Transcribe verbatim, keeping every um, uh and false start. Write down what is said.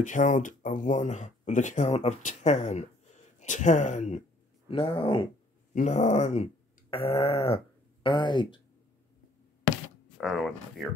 The count of one, the count of ten. Ten. No. Nine. Ah. Eight. I don't know what the fuck here.